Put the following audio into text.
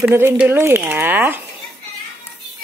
Benerin dulu ya.